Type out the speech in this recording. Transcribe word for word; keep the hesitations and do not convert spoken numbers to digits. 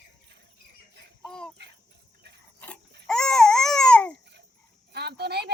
આમ તો નહીં.